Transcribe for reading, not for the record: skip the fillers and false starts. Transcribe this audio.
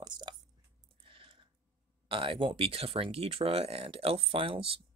Fun stuff. I won't be covering Ghidra and ELF files.